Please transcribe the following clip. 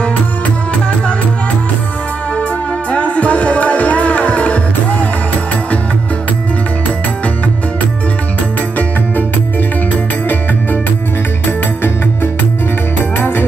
Ayo masih Mas Ibu Hajat.